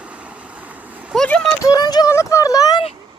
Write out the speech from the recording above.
Kocaman turuncu balık var lan.